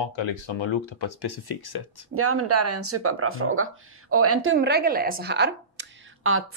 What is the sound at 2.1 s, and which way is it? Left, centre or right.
Speech, right.